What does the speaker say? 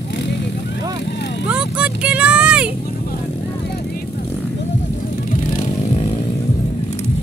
Gukod Kiloy!